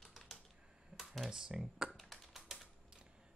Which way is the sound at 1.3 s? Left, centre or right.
Right.